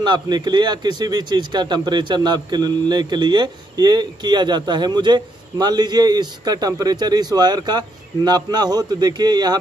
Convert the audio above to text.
नापने के लिए या किसी भी चीज़ का टेम्परेचर नापने के लिए ये किया जाता है। मुझे मान लीजिए इसका टेम्परेचर इस वायर का नापना हो तो देखिए यहाँ।